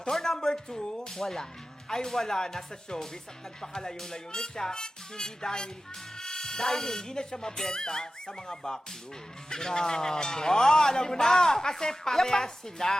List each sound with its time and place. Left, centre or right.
0.0 s speech: centre